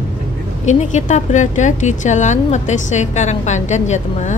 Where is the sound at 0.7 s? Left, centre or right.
Left.